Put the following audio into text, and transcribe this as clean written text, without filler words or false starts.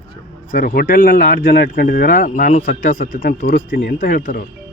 Sir, ಹೋಟೆಲ್ನಲ್ಲಿ 6 ಜನ ಇಟ್ಕೊಂಡಿದ್ದೀರಾ, ನಾನು ಸತ್ಯಾಸತ್ಯತೆಯನ್ನು ತೋರಿಸ್ತೀನಿ ಅಂತ ಹೇಳ್ತಾರೆ ಅವರು.